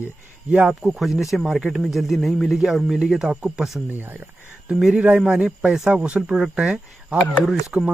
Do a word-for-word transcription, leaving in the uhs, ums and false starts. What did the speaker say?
ये आपको खोजने से मार्केट में जल्दी नहीं मिलेगी और मिलेगी तो आपको पसंद नहीं आएगा। तो मेरी राय माने पैसा वसूल प्रोडक्ट है, आप ज़रूर इसको।